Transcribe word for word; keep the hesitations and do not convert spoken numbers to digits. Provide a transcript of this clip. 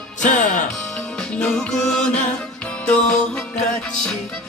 자, 누구나 똑같이.